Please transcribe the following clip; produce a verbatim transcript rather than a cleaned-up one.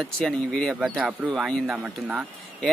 தொடர்ச்சியாக நீங்கள் வீடியோ பார்த்து அப்ரூவ் வாங்கியிருந்தால் மட்டும்தான்.